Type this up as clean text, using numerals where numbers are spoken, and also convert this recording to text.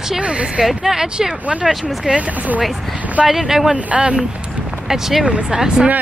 Sheeran was good. No, Ed Sheeran, One Direction was good, as always. But I didn't know when Ed Sheeran was there. So. No.